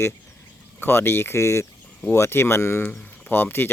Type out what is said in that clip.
ข้อดีคือวัวที่มันพร้อมที่จะ